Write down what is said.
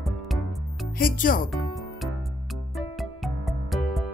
Hedgehog.